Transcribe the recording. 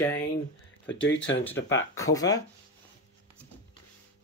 Again, if I do turn to the back cover,